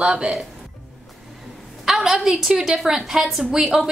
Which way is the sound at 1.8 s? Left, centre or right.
Centre.